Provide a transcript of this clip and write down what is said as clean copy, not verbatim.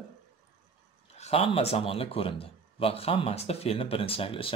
Hamma zamonlar ko'rindi va hammasida fe'lni birinchi shakli.